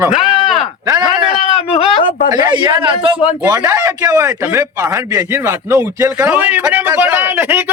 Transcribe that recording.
ના. ના, ના, ના. મેળાવા હું, હો. અલ્યા યાર, આ તો ગોડાએ કહેવાય. તમે પહાડ બેસીને વાતનો ઉકેલ કરો. હું એમને ગોડા નહીં.